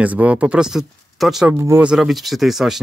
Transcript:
Bo po prostu to trzeba by było zrobić przy tej sośnie.